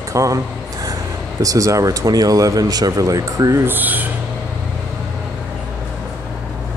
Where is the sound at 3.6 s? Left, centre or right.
Right.